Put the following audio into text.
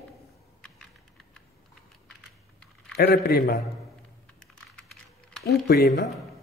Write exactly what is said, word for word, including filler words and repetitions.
R', U'.